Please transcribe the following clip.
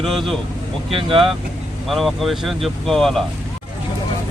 ఈరోజు ముఖ్యంగా మనం ఒక విషయం చెప్పుకోవాలా.